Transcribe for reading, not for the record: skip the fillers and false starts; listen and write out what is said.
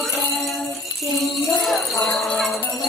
Bells, jingle all the way.